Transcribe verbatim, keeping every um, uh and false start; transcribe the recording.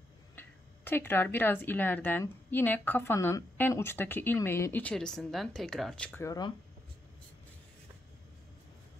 Tekrar biraz ileriden yine kafanın en uçtaki ilmeğinin içerisinden tekrar çıkıyorum.